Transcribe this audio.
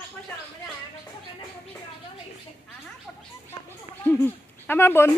আমাৰ বন্ধু।